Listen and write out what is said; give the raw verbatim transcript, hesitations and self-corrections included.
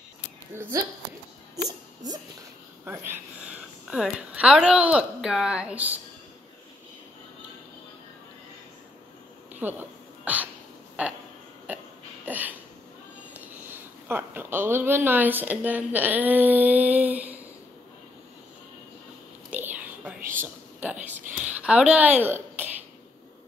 Zip, zip, zip. Alright. Alright. How do I look, guys? Hold on. Uh, uh, uh. Alright, a little bit nice, and then uh, there. Alright, so guys, how do I look?